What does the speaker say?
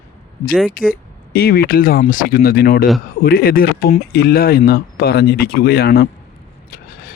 ജയക്ക് ഈ വീട്ടിൽ താമസിക്കുന്നതിനോട് ഒരു എതിർപ്പും ഇല്ല എന്ന് പറഞ്ഞിരിക്കുകയാണ്.